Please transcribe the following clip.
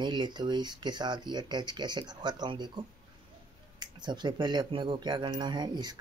नहीं लेते हुए इसके साथ ही अटैच कैसे करवाता हूँ। देखो सबसे पहले अपने को क्या करना है, इस